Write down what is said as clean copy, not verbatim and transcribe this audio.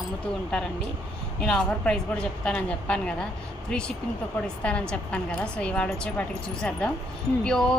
అమ్ముతూ ఉంటారండి. నేను ఆఫర్ ప్రైస్ కూడా చెప్తానని చెప్పాను కదా, ఫ్రీ షిప్పింగ్తో కూడా ఇస్తానని చెప్పాను కదా. సో ఇవాళ వచ్చేపాటికి చూసేద్దాం. ప్యూర్.